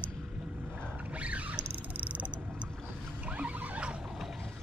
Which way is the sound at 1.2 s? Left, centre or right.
Right.